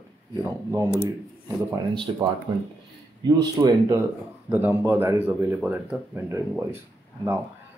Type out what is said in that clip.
Normally the finance department used to enter the number that is available at the vendor invoice. Now,